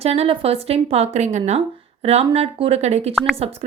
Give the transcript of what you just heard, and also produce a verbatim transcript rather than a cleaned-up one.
சேனலை first time பார்க்குறீங்கன்னா ராம்நாட் கூரைக்கடை கிச்சனை சப்ஸ்கிரைப்.